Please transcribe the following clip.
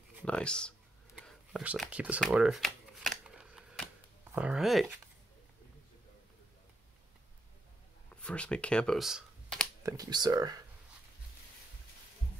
Nice. Actually, keep this in order. All right. First Mate Campos. Thank you, sir.